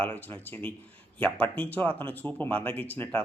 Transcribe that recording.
ఆలోచన వచ్చింది. ఎప్పటి నుంచో అతను చూపు మందగించినట్టు.